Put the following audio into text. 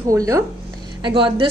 Holder. I got this.